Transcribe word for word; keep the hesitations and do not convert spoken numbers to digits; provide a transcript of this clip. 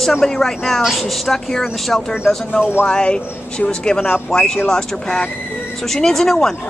Somebody right now, she's stuck here in the shelter, doesn't know why she was given up, why she lost her pack. So she needs a new one.